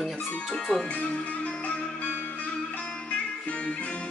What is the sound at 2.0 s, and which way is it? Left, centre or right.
Music, left.